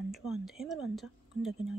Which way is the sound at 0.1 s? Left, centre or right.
Centre.